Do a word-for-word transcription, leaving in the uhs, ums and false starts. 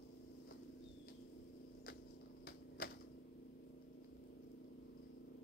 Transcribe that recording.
(no speech)